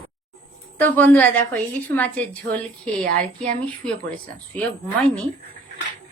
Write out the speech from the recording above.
তো বন্ধুরা দেখো, ইলিশ মাছের ঝোল খেয়ে আর কি আমি শুয়ে পড়েছিলাম, শুয়ে ঘুমাইনি।